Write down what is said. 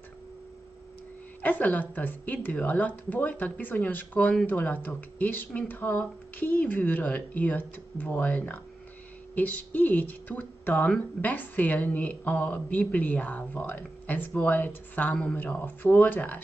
Ez alatt az idő alatt voltak bizonyos gondolatok is, mintha kívülről jött volna. És így tudtam beszélni a Bibliával. Ez volt számomra a forrás.